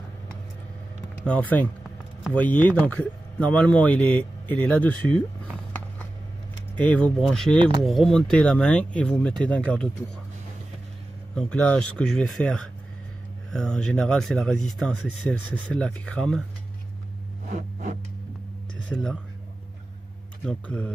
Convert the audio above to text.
Mais enfin, vous voyez, donc normalement il est là-dessus. Et vous branchez, vous remontez la main et vous mettez dans le quart de tour. Donc là, ce que je vais faire, en général, c'est la résistance, c'est celle-là qui crame. C'est celle-là. Donc